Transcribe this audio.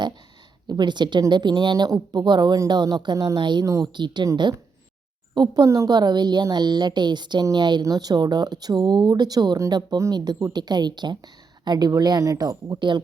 പിടിച്ചിട്ടുണ്ട്. പിന്നെ ഞാൻ ഉപ്പ് കുറവുണ്ടോ എന്നൊക്കെ നന്നായി നോക്കിയിട്ടുണ്ട്. ഉപ്പൊന്നും കുറവില്ല, നല്ല ടേസ്റ്റ് തന്നെയായിരുന്നു. ചൂട് ചോറിന്റെ ഒപ്പം ഇത് കൂട്ടി കഴിക്കാൻ അടിപൊളിയാണ് കേട്ടോ. കുട്ടികൾക്ക്.